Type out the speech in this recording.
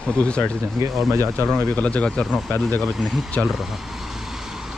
वो दूसरी साइड से जाएंगे। और मैं जहाँ चल रहा हूँ अभी गलत जगह चल रहा हूँ, पैदल जगह पर नहीं चल रहा।